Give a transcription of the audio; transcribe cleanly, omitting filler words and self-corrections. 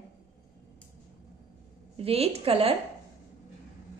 Red color.